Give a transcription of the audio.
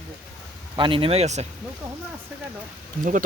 পানি নেমে গেছে। নৌকা তো।